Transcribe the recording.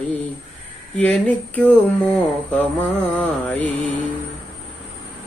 എനിക്കു മോഹമായി.